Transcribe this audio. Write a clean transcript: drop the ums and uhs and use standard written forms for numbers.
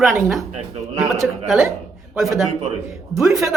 Running না? একদম। না, ডিম বাচ্চা না, তাহলে কয় ফেদা? দুই পর হইছে। দুই ফেদা।